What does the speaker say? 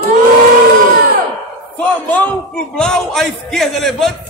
Só a mão pro Blau à esquerda, levanta.